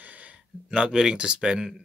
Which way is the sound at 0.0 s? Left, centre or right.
Right.